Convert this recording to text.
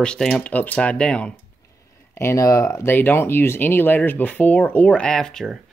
Stamped upside down. And they don't use any letters before or after.